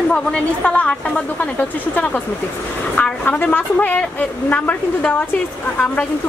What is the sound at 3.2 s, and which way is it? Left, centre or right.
A woman's voice, left.